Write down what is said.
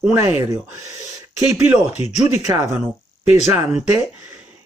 Un aereo che i piloti giudicavano pesante.